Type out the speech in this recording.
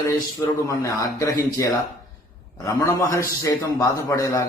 అరుణాచలేశ్వరుడు మనల్ని ఆగ్రహించేలా, రమణ మహర్షి సైతం బాధపడేలాగా.